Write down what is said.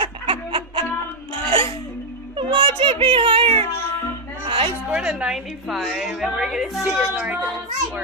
Watch it be higher. I scored a 95, and we're gonna see if Nora can score.